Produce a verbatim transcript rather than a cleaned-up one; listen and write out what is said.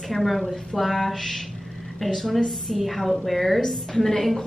Camera with flash. I just want to see how it wears. I'm gonna inquire.